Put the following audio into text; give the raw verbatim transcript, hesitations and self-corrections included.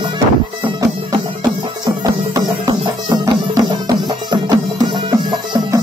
(no speech)